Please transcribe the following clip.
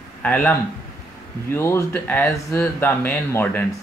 Alum used as the main mordants.